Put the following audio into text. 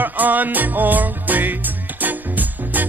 On our way.